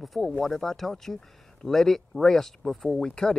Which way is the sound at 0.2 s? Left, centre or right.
Centre.